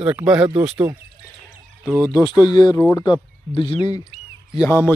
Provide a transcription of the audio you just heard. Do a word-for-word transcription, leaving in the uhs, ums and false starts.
रकबा है दोस्तों। तो दोस्तों ये रोड का बिजली यहाँ।